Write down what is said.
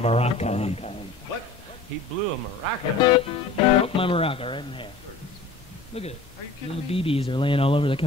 Maraca. What? He blew a maraca. Broke my maraca right in half. Look at it. Are you kidding me? Little BBs are laying all over the